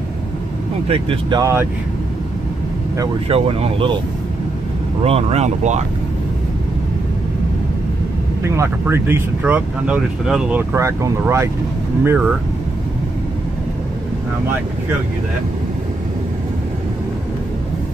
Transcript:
I'm gonna take this Dodge that we're showing on a little run around the block. Seemed like a pretty decent truck. I noticed another little crack on the right mirror. I might show you that.